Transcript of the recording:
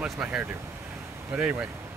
Much my hairdo. But anyway,